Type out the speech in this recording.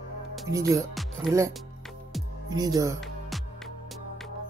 We need a ruler. We need a.